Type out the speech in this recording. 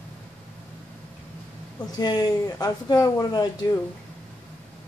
Okay, I forgot what did I do.